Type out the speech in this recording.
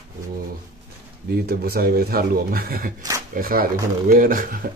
ໂອ້ ດີແຕ່ບໍ່ໃສ່ໄວ້ທາດຫຼວງ ໄປຂາຍຢູ່ພຸ້ນເວີຍນະ.